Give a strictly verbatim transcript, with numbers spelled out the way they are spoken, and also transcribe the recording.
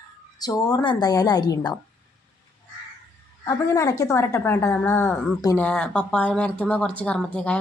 ചോറിന് എന്തായാലും അരി ഉണ്ടാവും. അപ്പോൾ ഇങ്ങനെ അലക്കി തോരട്ടപ്പോഴാണ് നമ്മൾ പിന്നെ പപ്പായ മരത്തുമ്പോൾ കുറച്ച് കർമ്മത്തേക്കായ.